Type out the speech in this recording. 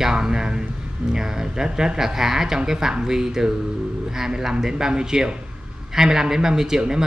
Tròn rất rất là khá trong cái phạm vi từ 25 đến 30 triệu. 25 đến 30 triệu nếu mà.